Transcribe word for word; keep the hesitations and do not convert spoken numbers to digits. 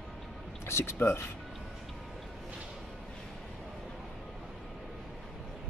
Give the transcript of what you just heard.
Six berth.